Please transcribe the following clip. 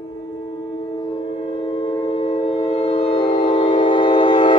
(no speech)